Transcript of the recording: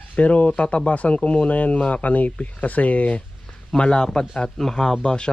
Pero tatabasan ko muna yan mga kanipi kasi malapad at mahaba siya.